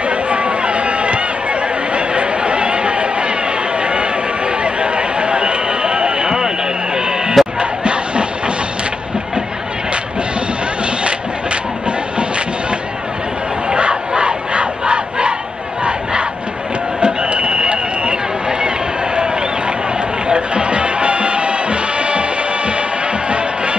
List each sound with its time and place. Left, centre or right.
0.1 s run: right
7.4 s music: centre
7.8 s a sound: right
13.7 s crowd: right
17.0 s run: right
20.2 s music: right
23.3 s music: right